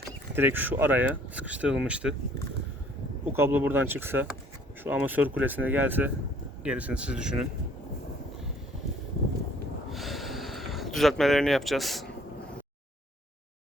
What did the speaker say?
Direkt şu araya sıkıştırılmıştı. Bu kablo buradan çıksa, şu amasör kulesine gelse, gerisini siz düşünün. Düzeltmelerini yapacağız.